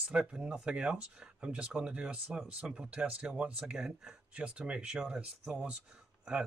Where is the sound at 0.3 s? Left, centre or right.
Centre.